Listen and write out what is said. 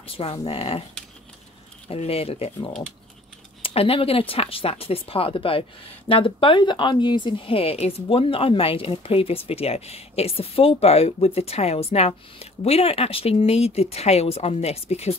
Round there a little bit more. And then we're going to attach that to this part of the bow. Now the bow that I'm using here is one that I made in a previous video. It's the full bow with the tails. Now we don't actually need the tails on this because